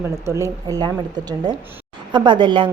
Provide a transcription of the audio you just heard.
വെളുത്തുള്ളിയും എല്ലാം എടുത്തിട്ടുണ്ട്. അപ്പോൾ അതെല്ലാം